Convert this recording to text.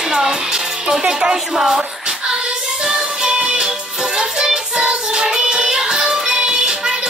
Omhoog. Pootje omhoog. Alles is oké, voel me flink zelfs wanneer je ook nee. Maar